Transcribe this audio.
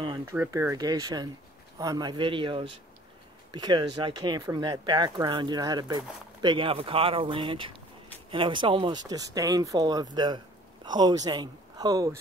On drip irrigation on my videos because I came from that background. You know, I had a big, big avocado ranch, and I was almost disdainful of the hose.